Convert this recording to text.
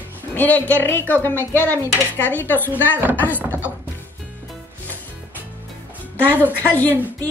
Miren qué rico que me queda mi pescadito sudado. Hasta dado calientito.